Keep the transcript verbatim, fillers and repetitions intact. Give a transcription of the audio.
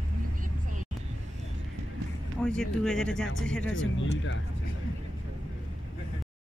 ওই যে দূরে যেটা যাচ্ছে সেটা হচ্ছে।